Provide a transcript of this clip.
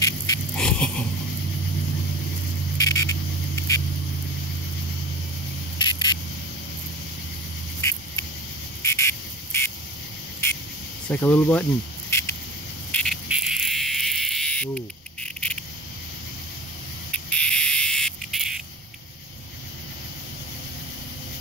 It's like a little button. Ooh.